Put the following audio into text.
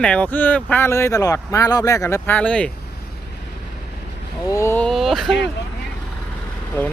ไหนก็คือพาเลยตลอดมารอบแรกกันแล้วพาเลย โอ้ แห้งรถแห้ง